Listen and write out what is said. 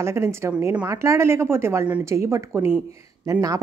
పలకరించడం, నేను మాట్లాడలేకపోతే వాళ్ళు నన్ను చెయ్యి పట్టుకొని నన్ను.